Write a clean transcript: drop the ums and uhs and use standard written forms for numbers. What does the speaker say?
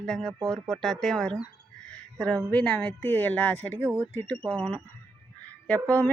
இல்லைங்க, போர் போட்டால்தான் வரும். ரொம்ப நான் வெத்தி எல்லா செடிக்கும் ஊற்றிட்டு போகணும் எப்போவுமே.